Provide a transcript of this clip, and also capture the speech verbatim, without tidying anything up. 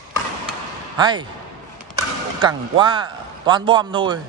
Hay. Cũng cẳng quá, toàn bom thôi.